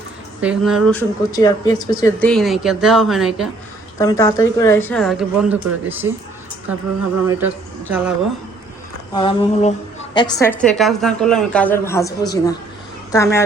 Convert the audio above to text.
তো এখানে রসুন কুচি আর পেঁয়াজ কুচি দেই নাই কে, দেওয়া হয় নাই কে। তো আমি তাড়াতাড়ি করে এসে আগে বন্ধ করে দিছি, তারপর ভাবলাম এটা জ্বালাবো। আর আমি হলো এক সাইড থেকে কাজ না করলে আমি কাজের ভাঁজ বুঝি না, তা আমি।